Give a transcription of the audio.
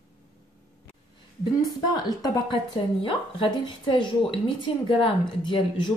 بالنسبة للطبقة الثانية غادي نحتاجو 200 غرام ديال.